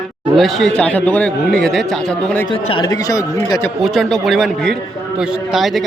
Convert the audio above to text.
চলে এসেছি এই চাচার দোকানে ঘুগনি খেতে। চাচার দোকানে দেখতে চারিদিকে সবাই ঘুগনি খাচ্ছে, প্রচণ্ড পরিমাণ ভিড়। তো তাই দেখে।